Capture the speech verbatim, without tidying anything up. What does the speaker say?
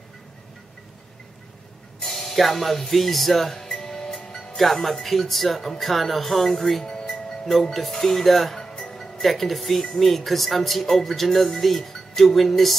Got my visa, got my pizza, I'm kinda hungry. No defeater that can defeat me, cause I'm T originally doing this.